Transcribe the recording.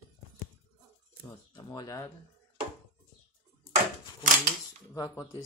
Pronto, dá uma olhada. Com isso vai acontecer.